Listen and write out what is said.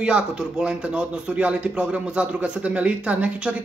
Jako turbulentan odnos u reality programu Zadruga 7 Elita, neki čak i